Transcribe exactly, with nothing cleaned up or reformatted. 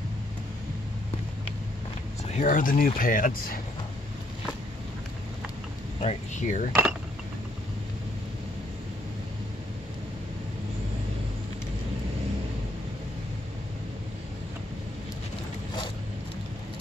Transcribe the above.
So here are the new pads right here.